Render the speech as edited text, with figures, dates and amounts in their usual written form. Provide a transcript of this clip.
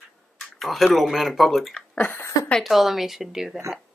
I'll hit an old man in public. I told him he should do that.